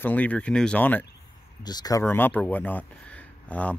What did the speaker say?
And leave your canoes on it. Just cover them up or whatnot.